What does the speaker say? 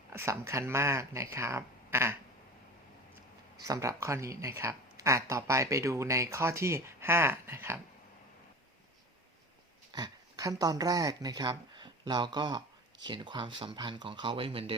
สำคัญมากนะครับอ่ะ สำหรับข้อนี้นะครับอ่ะต่อไปไปดูในข้อที่ 5 นะครับ อ่ะขั้นตอนแรกนะครับ เราก็เขียนความสัมพันธ์ของเขาไว้เหมือนเดิม